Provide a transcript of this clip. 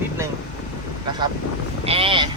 นิดนึง นะครับแอร์